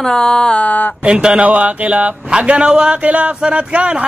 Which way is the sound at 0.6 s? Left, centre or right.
Left.